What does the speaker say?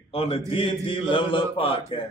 On the D&D Level Up Podcast.